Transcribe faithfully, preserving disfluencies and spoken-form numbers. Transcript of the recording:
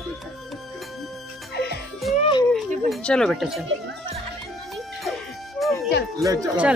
चलो बेटा चलो। ले चलो। चल।